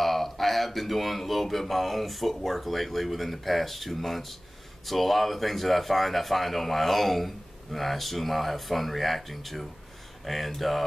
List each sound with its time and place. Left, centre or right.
0.0 s speech: centre